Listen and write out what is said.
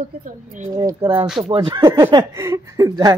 एकरा से पहुंच।